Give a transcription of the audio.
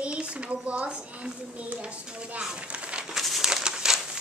Snowballs and we made a snow dad.